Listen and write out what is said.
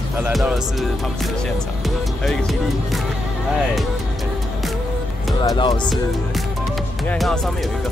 那来到的是 PUBG 的现场，还有一个基地，哎，这来到的是，你看到上面有一个。